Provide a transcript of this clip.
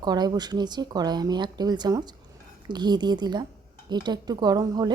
কড়াই বসিয়ে নিয়েছি। কড়াই আমি 1 টেবিল চামচ ঘি দিয়ে দিলাম। এটা একটু গরম হলে।